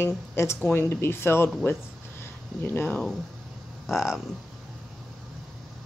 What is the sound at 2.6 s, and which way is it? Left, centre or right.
Speech, left.